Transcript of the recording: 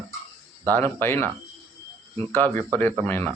దానిపైన ఇంకా విపరీతమైన.